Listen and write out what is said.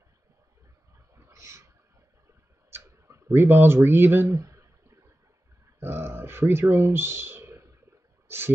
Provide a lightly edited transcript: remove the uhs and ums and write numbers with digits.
Rebounds were even. Free throws.